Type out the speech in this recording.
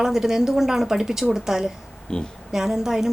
തെറ്റുന്നത് എന്തുകൊണ്ടാണ് പഠിപ്പിച്ചു കൊടുത്താൽ? ഞാൻ എന്തായാലും.